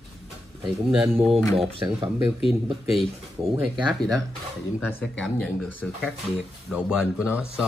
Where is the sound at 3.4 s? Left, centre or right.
Right.